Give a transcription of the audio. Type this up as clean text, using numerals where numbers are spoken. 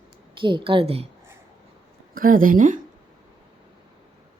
কে কার দেয়? কার দেয় না?